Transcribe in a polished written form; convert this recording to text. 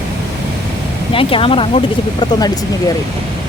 ഞാൻ ക്യാമറ അങ്ങോട്ട് തിരിച്ചപ്പോൾ ഇപ്പുറത്തൊന്ന് അടിച്ചിങ്ങ് കയറി.